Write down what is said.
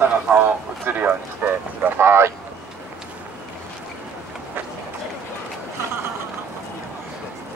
が顔映るようにしてください。